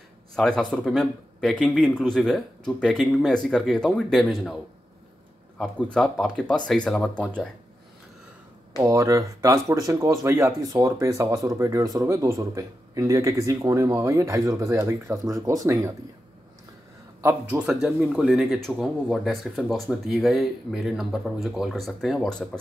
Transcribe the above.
750 रुपये में पैकिंग भी इंक्लूसिव है, जो पैकिंग भी मैं ऐसी करके देता हूँ कि डैमेज ना हो, आपको साहब आपके पास सही सलामत पहुँच जाए। और ट्रांसपोर्टेशन कॉस्ट वही आती है 100 रुपये, 125 रुपये, 150 रुपये, 200 रुपये। इंडिया के किसी भी कोने में मंगवाइए, 250 रुपये से ज़्यादा की ट्रांसपोर्टेशन कॉस्ट नहीं आती है। अब जो सज्जन भी इनको लेने के इच्छुक हों वो डिस्क्रिप्शन बॉक्स में दिए गए मेरे नंबर पर मुझे कॉल कर सकते हैं, व्हाट्सएप पर।